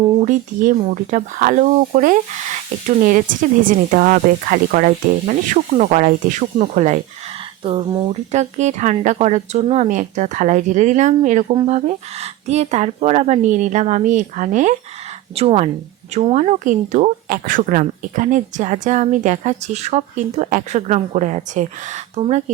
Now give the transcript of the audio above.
মৌরি দিয়ে মৌরিটা ভালো করে একটু নেড়ে চেড়ে ভেজে নিতে হবে খালি কড়াইতে, মানে শুকনো কড়াইতে, শুকনো খোলায়। তো মৌরিটাকে ঠান্ডা করার জন্য আমি একটা থালায় ঢেলে দিলাম এরকমভাবে। দিয়ে তারপর আবার নিয়ে নিলাম আমি এখানে জোয়ান। জোয়ানও কিন্তু 100 গ্রাম। এখানে যা যা আমি দেখাচ্ছি সব কিন্তু 100 গ্রাম করে আছে। তোমরা।